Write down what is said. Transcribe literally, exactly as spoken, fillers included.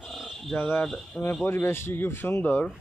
জায়গার পরিবেশটি খুব সুন্দর।